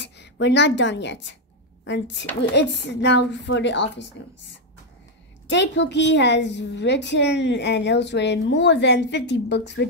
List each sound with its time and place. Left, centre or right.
0.0 s a woman's voice: left
5.5 s a woman's voice: left